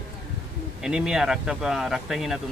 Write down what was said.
Anaemia రక్తహీనత.